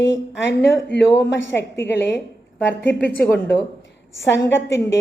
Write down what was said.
അനുലോമ ശക്തികളെ വർദ്ധിപ്പിച്ചുകൊണ്ടു സംഘത്തിന്റെ.